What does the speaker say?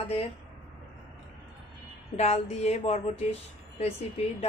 আমাদের ডাল দিয়ে বরবটি রেসিপি।